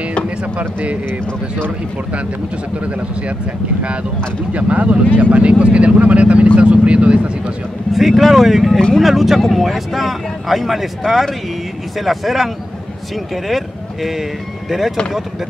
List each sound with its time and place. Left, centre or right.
0.6 s speech: right
4.6 s speech: right
7.9 s speech: centre
13.5 s speech: centre